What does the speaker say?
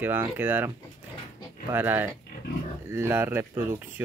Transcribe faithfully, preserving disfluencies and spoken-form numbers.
Que van a quedar para la reproducción.